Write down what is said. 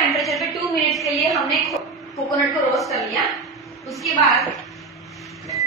Temperature पे 2 minutes के लिए हमने कोकोनट को रोस्ट कर लिया। उसके बाद।